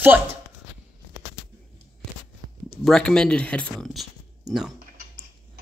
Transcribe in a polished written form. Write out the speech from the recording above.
Foot! Recommended headphones. No.